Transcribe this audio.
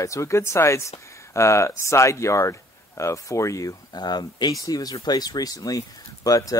So a good size side yard for you. AC was replaced recently, but